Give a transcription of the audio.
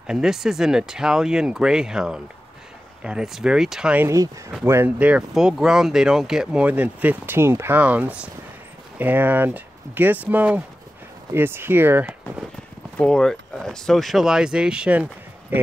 And this is an Italian Greyhound, and it's very tiny. When they're full grown, they don't get more than 15 pounds. And Gizmo is here for socialization.